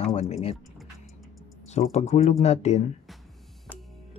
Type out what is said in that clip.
1 minute. So paghulog natin,